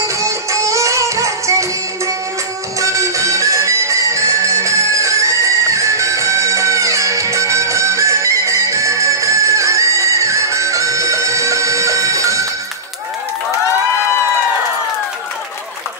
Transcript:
तेरा चली मैं।